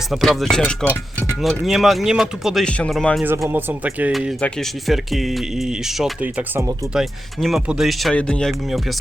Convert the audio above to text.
Jest naprawdę ciężko. No nie ma tu podejścia normalnie za pomocą takiej szlifierki i szczoty i tak samo tutaj. Nie ma podejścia, jedynie jakbym miał.